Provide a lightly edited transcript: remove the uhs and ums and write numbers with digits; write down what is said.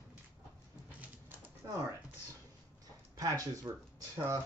All right. Patches were tough.